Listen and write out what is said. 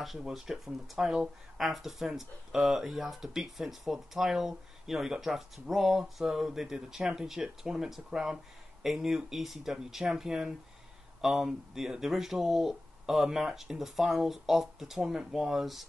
Lashley was stripped from the title after Vince. He had to beat Vince for the title. You know, he got drafted to Raw, so they did a championship tournament to crown a new ECW champion. The original match in the finals of the tournament was